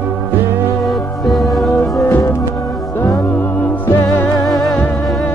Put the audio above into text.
Red sails in the sunset.